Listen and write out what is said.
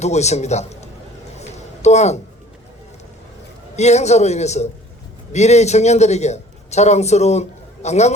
두고 있습니다. 또한 이 행사로 인해서 미래의 청년들에게 자랑스러운 안강.